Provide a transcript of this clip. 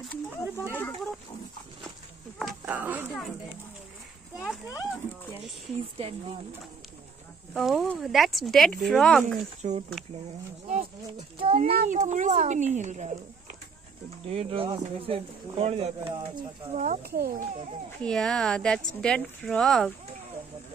Yes, he's dead, baby. Oh, that's dead frog. चोट vote लगा है। नहीं, थोड़ा सा भी नहीं हिल रहा वो। तो डेड रहा वैसे पड़ जाता है। Yeah, that's dead frog.